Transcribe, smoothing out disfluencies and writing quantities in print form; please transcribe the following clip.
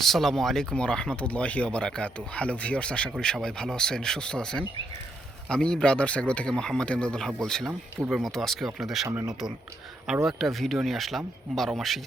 আসসালামু আলাইকুম রহমতুল্লাহি ওবারাকাতু। হ্যালো ভিউয়ার্স, আশা করি সবাই ভালো আছেন, সুস্থ আছেন। আমি ব্রাদার্স এগ্রো থেকে মোহাম্মদ এমদাদুল হক বলছিলাম। পূর্বের মতো আজকেও আপনাদের সামনে নতুন আরও একটা ভিডিও নিয়ে আসলাম 12 মাসি।